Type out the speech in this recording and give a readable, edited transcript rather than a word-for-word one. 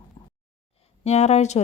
ഞായറാഴ്ച.